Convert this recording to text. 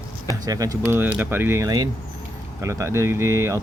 Saya akan cuba dapat relay yang lain. Kalau tak ada relay.